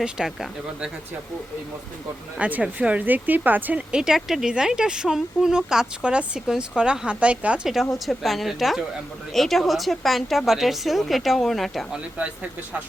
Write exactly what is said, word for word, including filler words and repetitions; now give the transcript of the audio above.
টাকা। এবার দেখাচ্ছি আপু এই মসলিন কটনের। আচ্ছা ভিউয়ার্স, দেখতেই পাচ্ছেন এটা একটা ডিজাইন, এটা সম্পূর্ণ কাজ করা, সিকোয়েন্স করা, হাতায় কাজ। এটা হচ্ছে প্যানেলটা, এটা হচ্ছে প্যান্টটা বাটার সিল্ক, এটা ওড়নাটা। অনলি প্রাইস থাকবে।